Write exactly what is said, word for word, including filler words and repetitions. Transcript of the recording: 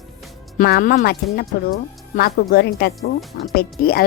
మా అమ్మ మా చిన్నప్పుడు మాకు గోరింటాకు పెట్టి.